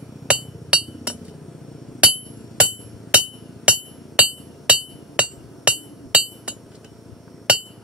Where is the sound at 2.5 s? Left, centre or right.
Right.